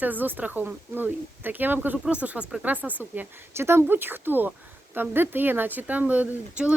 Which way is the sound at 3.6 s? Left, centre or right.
Right.